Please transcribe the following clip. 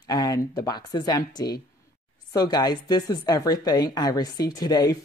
And the box is empty. So guys, this is everything I received today.